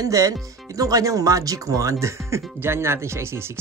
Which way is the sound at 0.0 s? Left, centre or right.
Right.